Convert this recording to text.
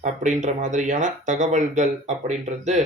அப்படின்ற மாதிரியான தகவல்கள் அப்படின்றது.